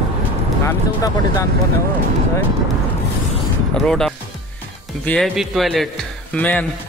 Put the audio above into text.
हामी चाहिँ उतापट्टि जानुपर्ने हो है। Road VIP toilet man.